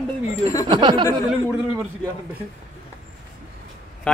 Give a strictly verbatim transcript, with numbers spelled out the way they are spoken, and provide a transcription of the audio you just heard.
Video ഇതിലും കൂടുതൽ വിമർശിക്കാറുണ്ട്.